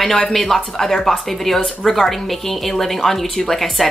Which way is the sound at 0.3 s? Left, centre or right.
Centre.